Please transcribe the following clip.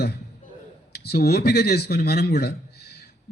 So ఓపిక చేసుకొని మనం కూడా.